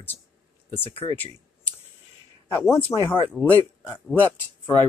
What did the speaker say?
The Sakura tree. At once my heart leapt, for I